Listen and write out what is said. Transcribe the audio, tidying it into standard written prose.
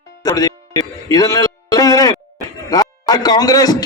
ನೋಡಿದೀವಿ. ಇದನ್ನೆಲ್ಲ ಕಾಂಗ್ರೆಸ್.